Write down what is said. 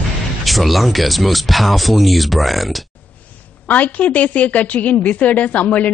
Sri Lanka's most powerful news brand. ஐக்கிய தேசிய கட்சியின் விசேட சம்மேளன.